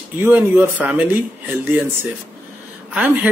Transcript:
You and your family healthy and safe. I am